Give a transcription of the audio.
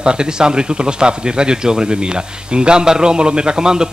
Parte di Sandro e di tutto lo staff di Radio Giovane 2000. In gamba Romolo, mi raccomando.